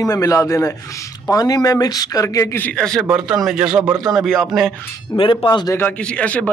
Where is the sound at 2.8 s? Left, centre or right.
Centre.